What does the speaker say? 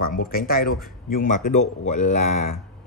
Khoảng một cánh tay thôi, nhưng mà cái độ gọi là.